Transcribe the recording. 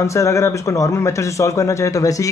Answer अगर आप इसको नॉर्मल मेथड से सॉल्व करना चाहें तो वैसे ही।